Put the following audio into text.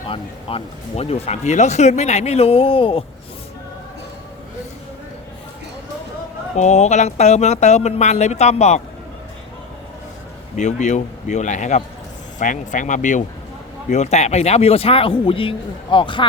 ออนออนหมุนอยู่3ทีแล้วคืนไม่ไหนไม่รู้ โอ้กำลังเติมมันเลยพี่ต้อมบอก บิวบิวบิวไหลให้กับแฟงแฟงมาบิว บิวแตะไปอีกแล้วบิวก็ชาโอ้โหยิงออกข้าง